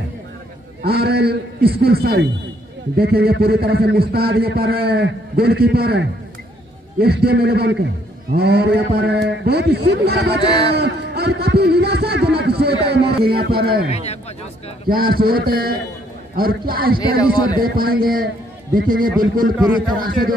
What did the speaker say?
RL school side देखेंगे पूरी तरह से मुस्ताद यहाँ पर गोलकीपर है SDM 11 के, और यहाँ पर बहुत ही सुंदर बचा और काफी निराशाजनक शॉट है यहाँ पर। क्या शॉट है और क्या स्टाइलिश शॉट दे पाएंगे, देखेंगे बिल्कुल पूरी तरह से।